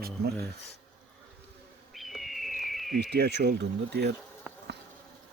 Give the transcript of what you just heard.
Tutmak. Evet. İhtiyaç olduğunda diğer.